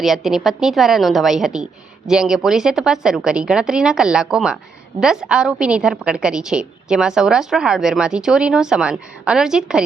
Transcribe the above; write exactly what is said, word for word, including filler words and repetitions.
ફરિયાદ તેની પત્ની દ્વારા નોંધાવાઈ હતી, જે અંગે પોલીસે તપાસ શરૂ કરી ગણતરીના કલાકોમાં દસ આરોપીની ધરપકડ કરી છે, જેમાં સૌરાષ્ટ્ર હાર્ડવેરમાંથી ચોરીનો સામાન અનર્જિત ખરીદ.